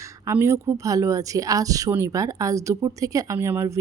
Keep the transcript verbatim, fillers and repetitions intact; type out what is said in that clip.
আমিও খুব ভালো আছি। আজ শনিবার, আজ দুপুর থেকে আমি আমার।